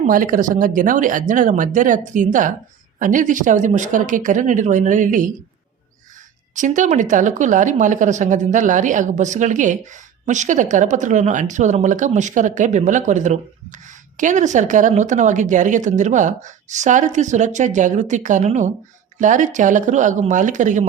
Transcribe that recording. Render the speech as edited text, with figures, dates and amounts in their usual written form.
ಮಾಲೀಕರ ಸಂಘ ಜನವರಿ 17ರ ಮಧ್ಯರಾತ್ರಿಯಿಂದ ಅನಿರ್ದಿಷ್ಟಾವಧಿ ಮುಷ್ಕರಕ್ಕೆ ಕರೆ ನೀಡಿರುವ ಹಿನ್ನೆಲೆಯಲ್ಲಿ ಚಿಂತಾಮಣಿ ತಾಲೂಕು ಲಾರಿ ಮಾಲೀಕರ ಸಂಘದಿಂದ ಲಾರಿ ಹಾಗೂ ಬಸ್ಸುಗಳಿಗೆ ಮುಷ್ಕರದ ಕರಪತ್ರಗಳನ್ನು ಅಂಟಿಸುವುದರ ಮೂಲಕ ಮುಷ್ಕರಕ್ಕೆ ಬೆಂಬಲ ಕೋರಿದರು. ಕೇಂದ್ರ ಸರ್ಕಾರ ನೂತನವಾಗಿ ಜಾರಿಗೆ ತಂದಿರುವ ಸಾರಥಿ ಸುರಕ್ಷಾ ಜಾಗೃತಿ ಕಾನೂನು ಲಾರಿ ಚಾಲಕರು ಹಾಗೂ ಮಾಲೀಕರಿಗೆ.